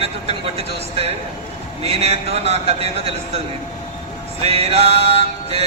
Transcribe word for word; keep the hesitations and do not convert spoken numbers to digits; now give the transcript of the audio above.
చుట్టని కొట్టి చూస్తే నేనేందో నా కథ ఏందో తెలుస్తుంది మీకు. శ్రీరామ్ జయ.